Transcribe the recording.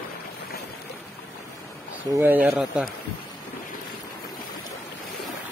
Sungainya rata.